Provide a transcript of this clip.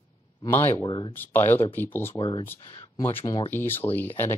my words by other people's words much more easily and